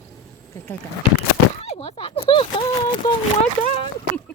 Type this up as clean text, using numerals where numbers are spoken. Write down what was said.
ใกล้ๆกัน หัวสัก กล้องหัวสัก